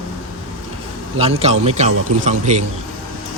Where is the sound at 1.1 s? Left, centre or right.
Centre.